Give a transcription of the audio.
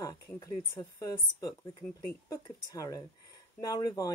Includes her first book, The Complete Book of Tarot, now revised.